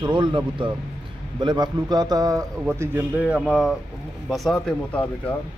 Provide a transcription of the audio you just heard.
Role نہ بوتا، بلے مخلوقات ءَ وتی جندے ہما بساط ءِ مطابق ءَ۔